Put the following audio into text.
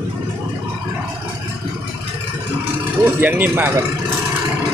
โอ้ เสียงนิ่มมากครับ